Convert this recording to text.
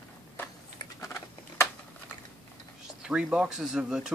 Three boxes of the